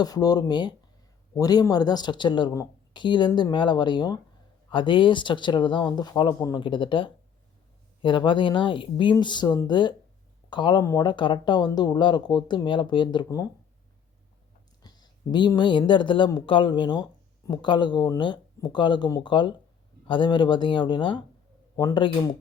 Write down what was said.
ஃப்ளோருமே ஒரே மாதிரி தான் ஸ்ட்ரக்சரில் இருக்கணும். கீழேருந்து மேலே வரையும் அதே ஸ்ட்ரக்சரில் தான் வந்து ஃபாலோ பண்ணணும் கிட்டத்தட்ட. இதில் பார்த்தீங்கன்னா பீம்ஸ் வந்து காலமோட கரெக்டாக வந்து உள்ளார கோர்த்து மேலே போயிருந்துருக்கணும். பீமு எந்த இடத்துல முக்கால் வேணும், முக்காலுக்கு ஒன்று, முக்காலுக்கு முக்கால், அதேமாதிரி பார்த்தீங்க அப்படின்னா ஒன்றரைக்கு.